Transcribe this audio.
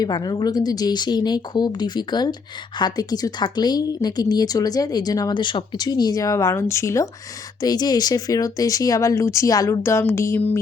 এই বানরগুলো কিন্তু যেই সেই নেই, খুব ডিফিকাল্ট, হাতে কিছু থাকলেই নাকি নিয়ে চলে যায়, এই জন্য আমাদের সব কিছুই নিয়ে যাওয়া বারণ ছিল। তো এই যে এসে ফেরত এসেই আবার লুচি, আলুর দম, ডিম।